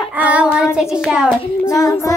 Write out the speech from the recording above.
I wanna take a shower. Not.